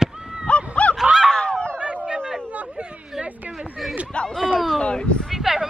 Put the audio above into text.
Oh, oh, oh! No skimmers, no skimmers. That was so close. To be fair, if